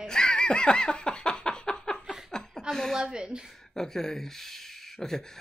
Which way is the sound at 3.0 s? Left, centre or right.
Centre.